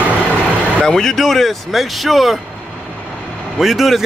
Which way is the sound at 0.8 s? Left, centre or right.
Centre.